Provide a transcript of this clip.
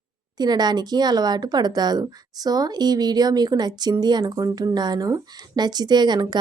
తినడానికి అలవాటు పడతారు. సో ఈ వీడియో మీకు నచ్చింది అనుకుంటున్నాను. నచ్చితే కనుక.